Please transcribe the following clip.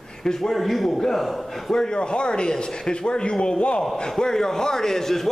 is where you will go. Where your heart is, is where you will walk. Where your heart is, is